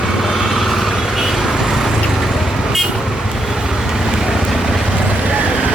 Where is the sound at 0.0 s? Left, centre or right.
Centre.